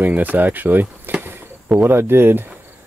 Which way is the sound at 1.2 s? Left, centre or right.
Right.